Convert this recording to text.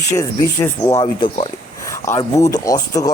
বিশেষ বিশেষ প্রভাবিত করে। আর বুধ অস্তগত।